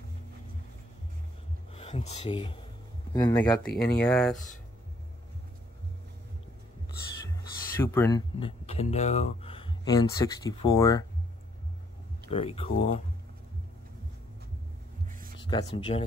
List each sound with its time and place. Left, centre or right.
1.7 s speech: centre
3.7 s speech: left
4.0 s speech: centre
7.8 s speech: centre
12.3 s speech: centre
15.0 s a sound: right
15.4 s speech: centre